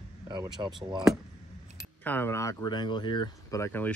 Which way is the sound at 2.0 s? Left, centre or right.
Centre.